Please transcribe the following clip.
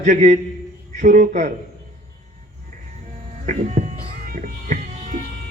राज्यगीत शुरू कर.